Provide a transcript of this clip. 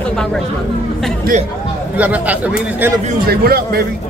Yeah. You got to, I mean, these interviews, they went up, baby.